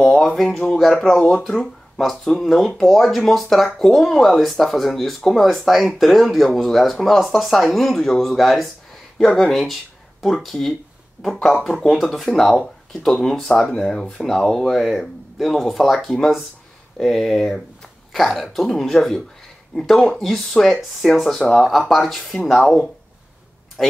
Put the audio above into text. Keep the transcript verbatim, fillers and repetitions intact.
Movem de um lugar para outro, mas tu não pode mostrar como ela está fazendo isso, como ela está entrando em alguns lugares, como ela está saindo de alguns lugares, e obviamente porque por, por conta do final, que todo mundo sabe, né? O final é... Eu não vou falar aqui, mas é... cara, todo mundo já viu. Então isso é sensacional. A parte final é